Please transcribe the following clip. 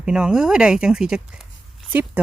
พี่น้องเอ้ย ได้จังซี่จัก 10 ด